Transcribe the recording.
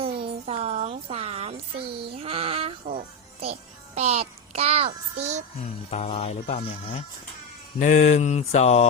1 2 3 4 5 6 7 8 9 10 ตาลายหรือเปล่าเนี่ยฮะ หนึ่งสอง